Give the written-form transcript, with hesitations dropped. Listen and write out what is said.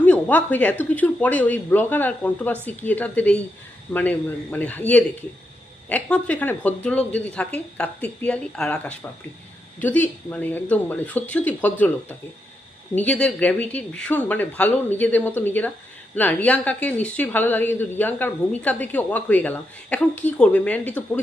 আমি অবাক হয়ে যাই এত কিছুর পরে ওই ব্লগার আর কন্ট্রোভার্সি ক্রিয়েটারদের এই মানে মানে ইয়ে দেখে। একমাত্র এখানে ভদ্রলোক যদি থাকে কার্তিক পিয়ালি আর আকাশ পাপড়ি, যদি মানে একদম মানে সত্যি সত্যি ভদ্রলোক থাকে, নিজেদের গ্র্যাভিটির ভীষণ মানে ভালো, নিজেদের মতো নিজেরা। না, রিয়াঙ্কাকে নিশ্চয়ই ভালো লাগে, কিন্তু রিয়াঙ্কার ভূমিকা দেখে অবাক হয়ে গেলাম। এখন কি করবে ম্যান্ডি তো।